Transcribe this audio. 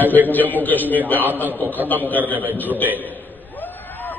फिर जम्मू कश्मीर में आतंक को खत्म करने में जुटे।